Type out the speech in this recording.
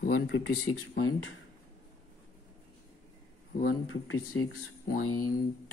156.